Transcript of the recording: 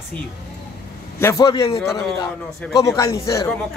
Vacío. ¿Le fue bien esta Navidad? No, no se Como carnicero. Como